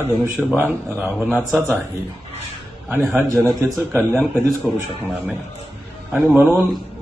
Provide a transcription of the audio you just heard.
धनुष्यबाण रावणाचाच आहे आणि हा जनतेचं कल्याण कधीच करू शकणार नाही. आणि म्हणून.